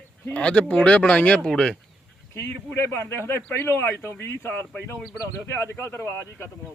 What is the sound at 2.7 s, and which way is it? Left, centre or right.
Speech, left.